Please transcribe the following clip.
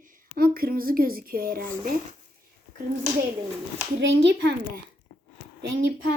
Ama kırmızı gözüküyor herhalde. Kırmızı değil rengi. Rengi pembe. Rengi pembe.